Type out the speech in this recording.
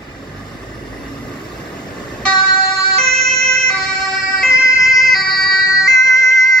(no speech)